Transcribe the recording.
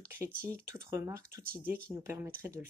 Critique, toute remarque, toute idée qui nous permettrait de le.